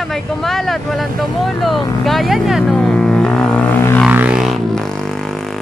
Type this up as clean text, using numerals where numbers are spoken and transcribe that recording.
May kumalat, walang tumulong. Gaya niya, no?